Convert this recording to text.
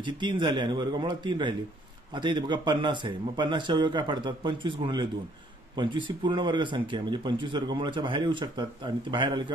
3 झाले आणि वर्गमुळात 3 राहिले. आता इथे बघा 50 आहे, मग 50च्या अवयव काय पडतात? 25 गुणिले 2. 25 ही पूर्ण वर्ग संख्या आहे, म्हणजे 25 वर्गमुळाच्या बाहेर येऊ शकतात आणि ते बाहेर आले का.